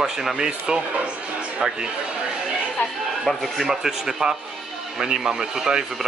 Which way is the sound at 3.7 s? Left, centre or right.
Centre.